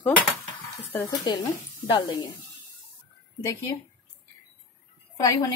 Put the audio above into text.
को इस तरह से तेल में डाल देंगे। देखिए फ्राई होने।